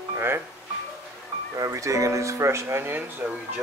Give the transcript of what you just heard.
Alright, we're going to be taking these fresh onions that we